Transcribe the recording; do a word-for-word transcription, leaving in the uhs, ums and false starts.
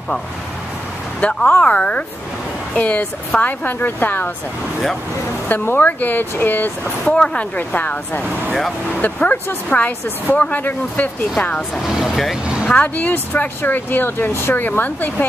The A R V is five hundred thousand dollars. Yep. The mortgage is four hundred thousand dollars. Yep. The purchase price is four hundred fifty thousand dollars. Okay. How do you structure a deal to ensure your monthly payment?